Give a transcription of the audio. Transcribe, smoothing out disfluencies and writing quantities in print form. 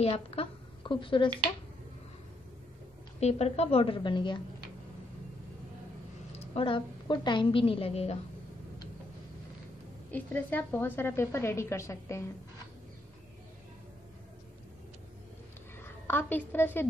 ये आपका खूबसूरत सा पेपर का बॉर्डर बन गया और आपको टाइम भी नहीं लगेगा। इस तरह से आप बहुत सारा पेपर रेडी कर सकते हैं। आप इस तरह से।